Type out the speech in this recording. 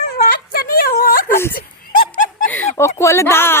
বাচ্চা নিয়ে ও ও কোলে দাও।